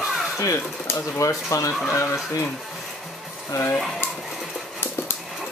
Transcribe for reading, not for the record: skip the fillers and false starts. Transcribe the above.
Shoot, that was the worst punish I've ever seen. Alright.